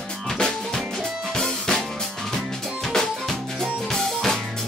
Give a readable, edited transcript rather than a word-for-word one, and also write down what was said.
(no speech)